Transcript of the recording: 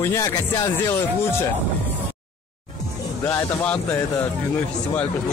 Хуйня, Костян сделает лучше. Да, это Ванта, это пивной фестиваль.